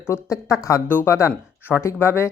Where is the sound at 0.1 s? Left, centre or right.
Left.